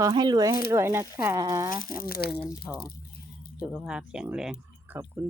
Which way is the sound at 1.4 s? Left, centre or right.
Right.